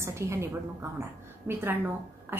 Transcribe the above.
ह्या निवडणुका होणार. मित्रांनो.